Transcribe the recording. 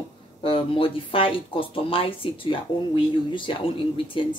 modify it, customize it to your own way. You use your own ingredients.